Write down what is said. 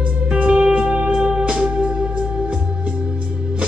(no speech)